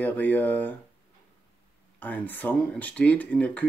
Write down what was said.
Ein Song entsteht in der Küche.